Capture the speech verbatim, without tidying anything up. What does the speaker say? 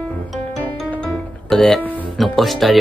で、残した量。